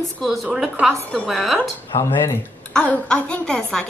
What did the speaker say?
Schools all across the world. How many? Oh, I think there's like